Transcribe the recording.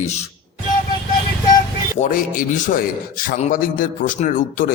পরে এ বিষয়ে সাংবাদিকদের প্রশ্নের উত্তরে।